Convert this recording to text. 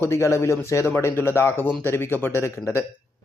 பகுதியளவிலும் சேதமடைந்துள்ளதாகவும் தெரிவிக்கப்பட்டிருக்கின்றது.